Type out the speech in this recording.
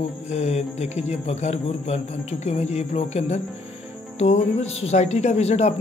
देखिए जी घर घुर बन चुके हुए हैं जी ए ब्लॉक के अंदर। तो सोसाइटी का विज़िट आप।